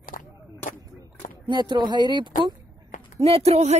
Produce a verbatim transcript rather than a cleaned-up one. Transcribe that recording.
Не трогай рибку. Не трогай.